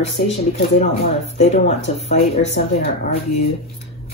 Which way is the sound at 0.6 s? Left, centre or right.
Left.